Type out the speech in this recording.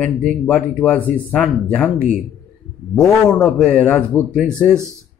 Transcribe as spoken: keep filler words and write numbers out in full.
But it was his son Jahangir, born of a Rajput princess.